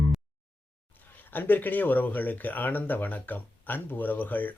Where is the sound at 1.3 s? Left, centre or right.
Left.